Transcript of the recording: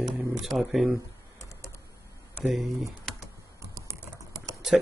And we type in the text.